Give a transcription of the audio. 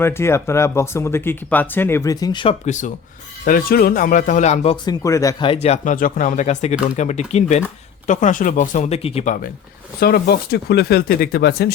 ক্যামেরাটি আপনারা বক্সের মধ্যে কী কী পাচ্ছেন, এভরিথিং সব কিছু। তাহলে চলুন আমরা তাহলে আনবক্সিং করে দেখাই যে আপনারা যখন আমাদের কাছ থেকে ড্রোন ক্যামেরাটি কিনবেন তখন আসলে বক্সের মধ্যে কী কী পাবেন। সো আমরা বক্সটি খুলে ফেলতে দেখতে পাচ্ছেন।